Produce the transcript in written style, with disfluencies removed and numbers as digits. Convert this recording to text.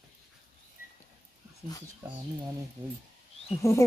इसमें कुछ कहानी वहानी हुई।